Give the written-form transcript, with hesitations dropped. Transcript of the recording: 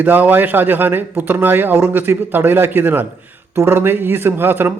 പിതാവായ ഷാജഹാനെ പുത്രനായ ഔറംഗസീബ് തടവിലാക്കിയതിനാൽ തുടർന്ന് ഈ സിംഹാസനം